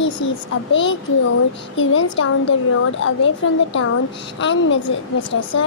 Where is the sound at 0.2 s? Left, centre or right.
Left.